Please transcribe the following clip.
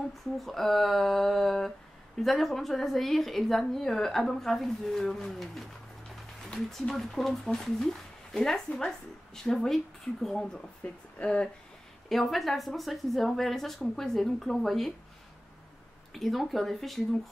Pour le dernier roman de Johanna Zahir et le dernier album graphique de Thibaut de Colombe Fransusi. Et là, c'est vrai, je la voyais plus grande en fait. Et en fait, là récemment, c'est vrai qu'ils nous avaient envoyé un message comme quoi ils avaient donc l'envoyé. Et donc, en effet, je l'ai donc